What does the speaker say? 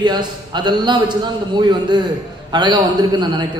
Ideas அதெல்லாம் வச்சு தான் இந்த மூவி வந்து அழகாக வந்திருக்குன்னு நான் நினைக்கிறேன்.